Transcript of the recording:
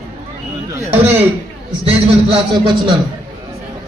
Gauri stage మీదకి రావాల్సి.